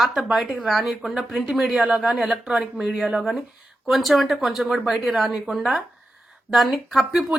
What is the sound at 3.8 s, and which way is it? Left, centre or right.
A woman's voice, centre.